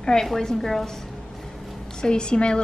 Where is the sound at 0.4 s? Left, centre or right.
Centre.